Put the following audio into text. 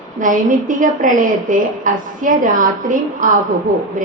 നൈമിത്തിക പ്രളയത്തെ അസ്യ രാത്രിം ആഹുഹു.